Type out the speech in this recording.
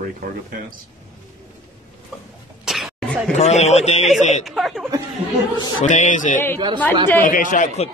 Cargo pants. Carly, what day is it? What day is it? Monday. Okay, should I click?